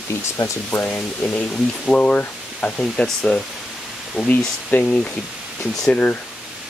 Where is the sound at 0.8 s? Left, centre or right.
Left.